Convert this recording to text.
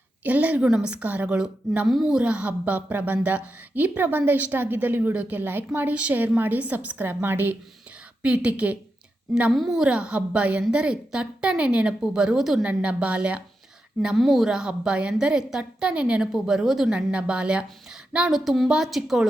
ಎಲ್ಲರಿಗೂ ನಮಸ್ಕಾರಗಳು. ನಮ್ಮೂರ ಹಬ್ಬ ಪ್ರಬಂಧ. ಈ ಪ್ರಬಂಧ ಇಷ್ಟ ಆಗಿದ್ದಲ್ಲಿ ವಿಡಿಯೋಕ್ಕೆ ಲೈಕ್ ಮಾಡಿ, ಶೇರ್ ಮಾಡಿ, ಸಬ್ಸ್ಕ್ರೈಬ್ ಮಾಡಿ. ಪೀಠಿಕೆ. ನಮ್ಮೂರ ಹಬ್ಬ ಎಂದರೆ ತಟ್ಟನೆ ನೆನಪು ಬರುವುದು ನನ್ನ ಬಾಲ್ಯ. ನಮ್ಮೂರ ಹಬ್ಬ ಎಂದರೆ ತಟ್ಟನೆ ನೆನಪು ಬರುವುದು ನನ್ನ ಬಾಲ್ಯ. ನಾನು ತುಂಬ ಚಿಕ್ಕವಳು.